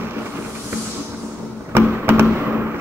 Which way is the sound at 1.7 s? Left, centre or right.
Right.